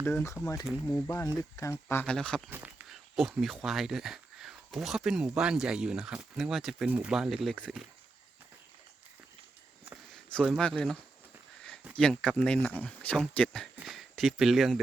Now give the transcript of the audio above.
เดินเข้ามาถึงหมู่บ้านลึกกลางป่าแล้วครับ โอ้ มีควายด้วย โอ้เขาเป็นหมู่บ้านใหญ่อยู่นะครับ นึกว่าจะเป็นหมู่บ้านเล็กๆสิสวยมากเลยเนาะ อย่างกับในหนังช่อง7ที่เป็นเรื่อง